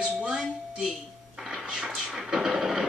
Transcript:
1D.